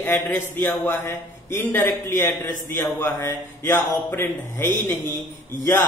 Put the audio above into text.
address दिया हुआ है, इनडायरेक्टली एड्रेस दिया हुआ है, या ऑपरेंड है ही नहीं, या